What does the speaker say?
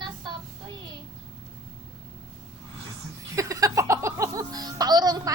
Na stop to eh. Paurong.